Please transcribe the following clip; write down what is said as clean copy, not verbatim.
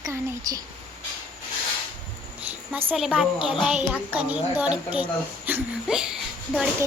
आणायचे. मसाले भात केलाय अक्कानी, दोडके दोडके.